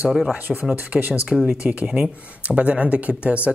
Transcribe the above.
Sorry، راح تشوف ال notifications كل اللي تيك هني، وبعدين عندك انت.